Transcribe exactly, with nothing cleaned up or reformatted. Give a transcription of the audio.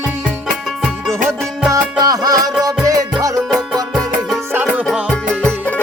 চিরদিন না তাহা রবে, ধর্ম কর্মের হিসাব হবে।